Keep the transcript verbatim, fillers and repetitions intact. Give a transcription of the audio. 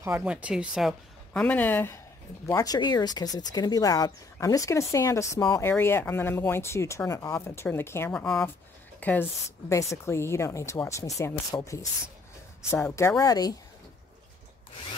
Pod went to, so I'm gonna watch your ears because it's gonna be loud. I'm just gonna sand a small area and then I'm going to turn it off and turn the camera off because basically you don't need to watch me sand this whole piece. So get ready.